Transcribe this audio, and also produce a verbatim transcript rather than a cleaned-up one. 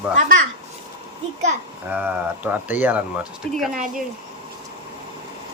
బాబా ఇక్క. అట్ట అట్ట వేయాలన్నమాట. ఇదిగో నా చూడు.